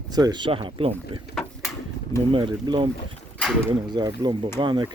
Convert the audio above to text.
Co jest szacha? Plompy. Numery plomb, które będą zaplombowane.